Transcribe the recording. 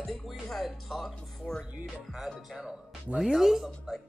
I think we had talked before you even had the channel up. Like, really? That was something like